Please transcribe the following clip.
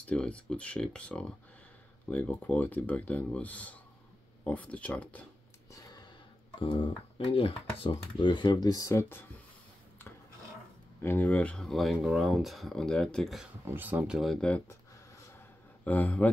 Still it's good shape, so Lego quality back then was off the chart. And yeah, so do you have this set anywhere lying around on the attic or something like that? Write